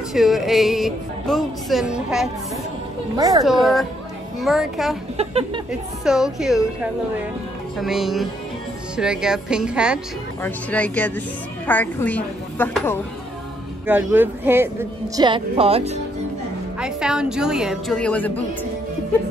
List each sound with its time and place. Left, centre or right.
0.1 s speech: centre
3.2 s speech: centre
4.4 s speech: centre
5.1 s speech: right
6.0 s a woman's voice: centre
13.8 s speech: centre; by 16.0 s right
16.8 s speech: centre